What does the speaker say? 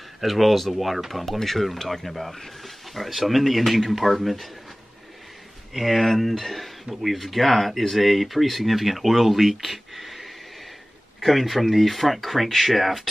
as well as the water pump. Let me show you what I'm talking about. All right, so I'm in the engine compartment, and what we've got is a pretty significant oil leak coming from the front crankshaft.